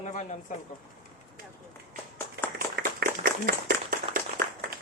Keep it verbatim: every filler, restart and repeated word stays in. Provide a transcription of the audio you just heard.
Іванівна Носенко. Дякую.